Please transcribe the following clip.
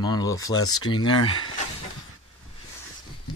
On a little flat screen there.